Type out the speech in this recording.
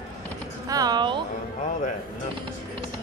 Oh. All that nothing.